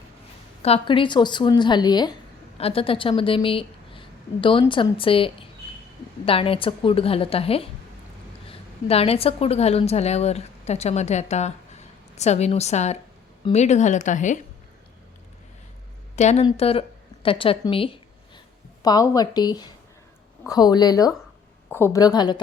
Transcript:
काकडी चोचवून झाली आहे. आता त्याच्यामध्ये मी 2 चमचे दाण्याचं कूट घालत आहे. दाण्याचं कूट घालून झाल्यावर त्याच्यामध्ये आता चवीनुसार मीठ घालत आहे. त्यानंतर त्याच्यात मी पाव वाटी खोवलेलं खोबरं घालत.